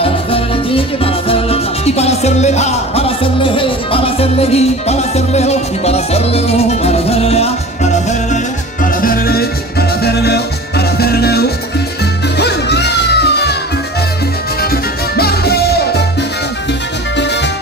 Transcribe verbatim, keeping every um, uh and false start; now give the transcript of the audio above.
Para hacerle chiqui, para hacerle cha. Y para hacerle A, para hacerle G, para hacerle I, para hacerle O y para hacerle U. Para hacerle A, para hacerle E, para hacerle I, para hacerle O, para hacerle U. ¡Mambo!